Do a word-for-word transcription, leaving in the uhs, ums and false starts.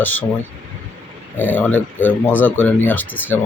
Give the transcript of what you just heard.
সময় অনেক মজা করে নিয়ে আসতেছিলাম।